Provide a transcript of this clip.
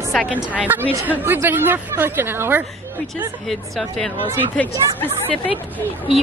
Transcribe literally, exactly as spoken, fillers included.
Second time we just, We've been in there for like an hour. We just hid stuffed animals. We picked specific.